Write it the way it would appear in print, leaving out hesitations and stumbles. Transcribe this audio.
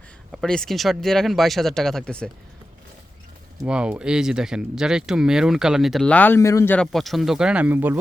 আপনারা স্ক্রিনশট দিয়ে রাখেন, 22,000 টাকা থাকতেছে। ওয়াও, এই যে দেখেন, যারা একটু মেরুন কালার নিতে, লাল মেরুন যারা পছন্দ করেন, আমি বলবো।